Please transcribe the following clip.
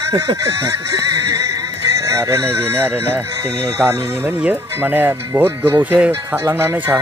आरो नैबेनो आरोना जोंनि गामिनिमोन इयो, माने बहुद गोबावसै खारलांनानै।